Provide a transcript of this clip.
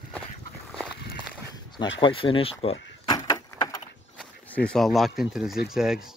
It's not quite finished, but see, it's all locked into the zigzags.